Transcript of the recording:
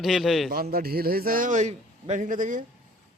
ঢিল হয়ে। বান্দা ঢিল হয়েছে ওই মেশিনটা থেকে।